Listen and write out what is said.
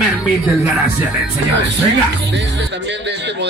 Meet del Garage Event, señores. Venga. También de este.